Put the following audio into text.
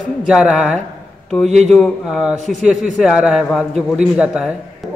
जा रहा है तो ये जो CCSP से आ रहा है वाल्व जो बॉडी में जाता है।